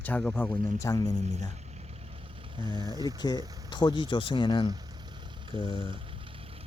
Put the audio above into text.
작업하고 있는 장면입니다. 이렇게 토지 조성에는 그